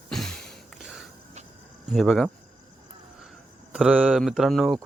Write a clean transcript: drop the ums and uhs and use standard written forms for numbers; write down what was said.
हे बघा. तर मित्रांनो.